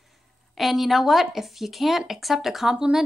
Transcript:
And you know what? If you can't accept a compliment,